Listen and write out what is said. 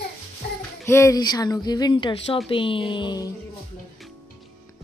हे शानू की winter shopping.